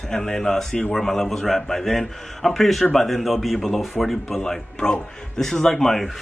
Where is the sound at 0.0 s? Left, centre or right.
Centre.